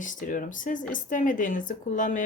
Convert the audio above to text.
Siz istemediğinizi kullanmayabilirsiniz.